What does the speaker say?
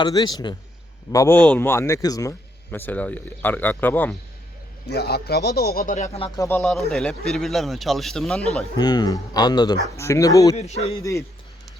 Kardeş mi? Baba oğul mu? Anne kız mı? Mesela akraba mı? Ya akraba da o kadar yakın akrabaları değil. Hep birbirlerine çalıştığımdan dolayı. Anladım. Şimdi bu bir şeyi değil.